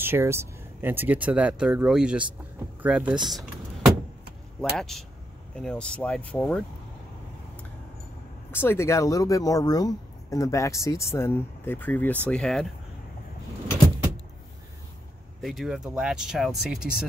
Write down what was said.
Chairs. And to get to that third row, you just grab this latch and it'll slide forward. Looks like they got a little bit more room in the back seats than they previously had. They do have the latch child safety system.